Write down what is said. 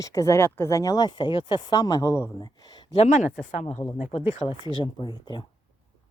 Трішки зарядкою зайнялася, і оце саме головне. Для мене це саме головне. Подихала свіжим повітрям.